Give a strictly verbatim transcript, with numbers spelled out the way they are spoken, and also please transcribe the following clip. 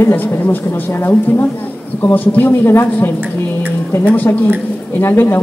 Esperemos que no sea la última, como su tío Miguel Ángel, que tenemos aquí en Albelda.